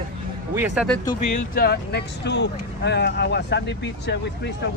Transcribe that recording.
We started to build next to our sandy beach with Crystal.